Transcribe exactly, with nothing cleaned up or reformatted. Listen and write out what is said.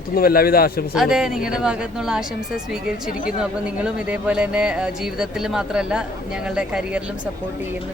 എല്ലാവിധ ആശംസകളും. അതെ, നിങ്ങളുടെ ഭാഗത്തു നിന്നുള്ള ആശംസ സ്വീകരിച്ചിരിക്കുന്നു. അപ്പോൾ നിങ്ങളും ഇതേപോലെ തന്നെ ജീവിതത്തിൽ മാത്രമല്ല, ഞങ്ങളുടെ കരിയറിലും സപ്പോർട്ട് ചെയ്യുന്നു.